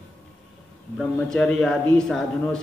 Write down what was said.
ब्रह्मचर्य आदि साधनों।